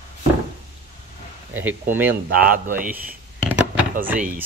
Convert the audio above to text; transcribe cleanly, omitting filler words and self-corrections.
É recomendado aí fazer isso.